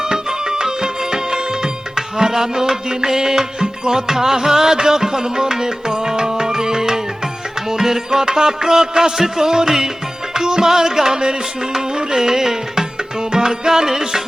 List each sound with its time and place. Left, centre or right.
0.0 s music: right